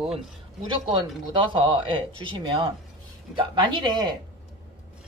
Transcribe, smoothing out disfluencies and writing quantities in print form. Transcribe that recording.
무조건 묻어서, 예, 주시면, 그러니까 만일에.